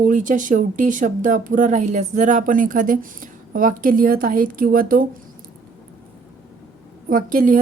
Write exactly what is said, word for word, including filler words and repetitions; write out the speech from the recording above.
ओळीच्या शेवटी शब्द अपुरा राहिल्यास, जर आपण एखादे वाक्य लिहित आहेत किंवा तो वाक्य लिहित.